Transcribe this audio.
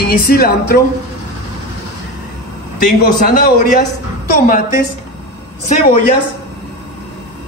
Y cilantro. Tengo zanahorias, tomates, cebollas.